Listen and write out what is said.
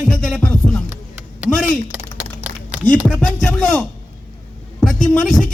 తెలియపరుస్తున్నాం. మరి ఈ ప్రపంచంలో ప్రతి మనిషికి.